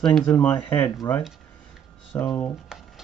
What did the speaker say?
Things in my head, right? So.